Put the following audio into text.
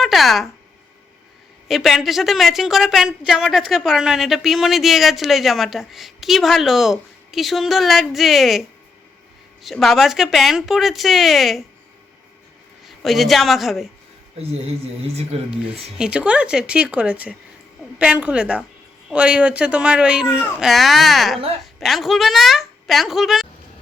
জামাটা এই প্যান্টের সাথে ম্যাচিং করা প্যান্ট জামাটা আজকে পরানো হয়নি, এটা পিমনি দিয়ে গেছিলো এই জামাটা। কি ভালো, কি সুন্দর লাগছে। বাবা আজকে প্যান্ট পরেছে, ওই যে জামা খাবে। এই যে এই যে এই যে করে দিয়েছে। নিচু করেছে, ঠিক করেছে। প্যান্ট খুলে দাও। ওই হচ্ছে তোমার ওই, হ্যাঁ, প্যান্ট খুলবে না, প্যান্ট খুলবে না।